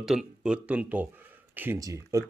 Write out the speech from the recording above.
어떤 또 키인지.